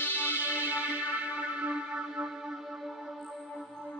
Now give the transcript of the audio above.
(no speech)